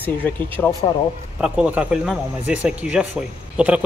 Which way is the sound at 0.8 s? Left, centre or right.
Left.